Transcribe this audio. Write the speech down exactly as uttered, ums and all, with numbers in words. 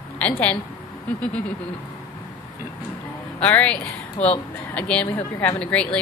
And ten. All right. Well, again, we hope you're having a great Labor